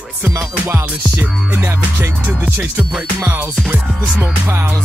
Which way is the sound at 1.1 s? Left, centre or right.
Right.